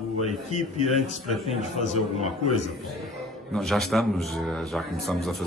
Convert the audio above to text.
A equipe antes pretende fazer alguma coisa? Nós já começamos a fazer.